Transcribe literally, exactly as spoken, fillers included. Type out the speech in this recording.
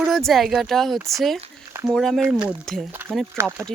পুরো জায়গাটা হচ্ছে মোরামের মধ্যে, মানে প্রপার্টি।